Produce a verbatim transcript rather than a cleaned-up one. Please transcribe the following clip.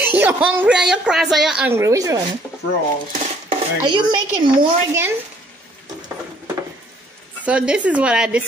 You're hungry and you're cross or you're angry? Which one? Cross. Are you making more again? So this is what I decided.